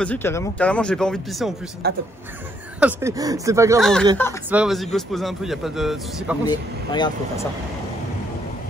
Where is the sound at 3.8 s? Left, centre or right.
Centre.